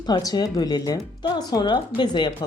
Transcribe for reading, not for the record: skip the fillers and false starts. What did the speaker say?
Parçaya bölelim. Daha sonra beze yapalım.